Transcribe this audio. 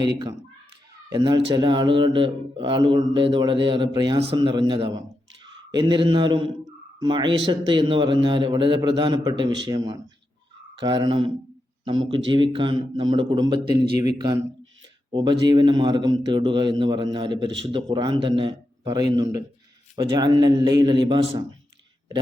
ആയിരിക്കാം. എന്നാൽ ചില ആളുകളുടേത് വളരെയേറെ പ്രയാസം നിറഞ്ഞതാവാം. എന്നിരുന്നാലും മഈശത്ത് എന്ന് പറഞ്ഞാൽ വളരെ പ്രധാനപ്പെട്ട വിഷയമാണ്. കാരണം നമുക്ക് ജീവിക്കാൻ, നമ്മുടെ കുടുംബത്തിന് ജീവിക്കാൻ ഉപജീവന മാർഗം തേടുക എന്ന് പറഞ്ഞാൽ പരിശുദ്ധ ഖുർആൻ തന്നെ പറയുന്നുണ്ട്, വജഅൽന ലൈല ലിബാസ.